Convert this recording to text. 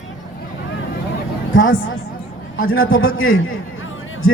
ખાસ આજના તબક્કે.